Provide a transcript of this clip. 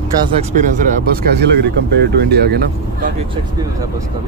कैसा एक्सपीरियंस रहा, बस कैसी लग रही कंपेयर टू इंडिया के ना? काफ़ी अच्छा एक्सपीरियंस है बस का भी।